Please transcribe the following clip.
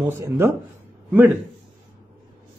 In the middle.